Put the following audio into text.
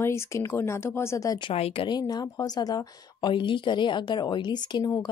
हमारी स्किन को ना तो बहुत ज़्यादा ड्राई करें ना बहुत ज़्यादा ऑयली करे। अगर ऑयली स्किन होगा।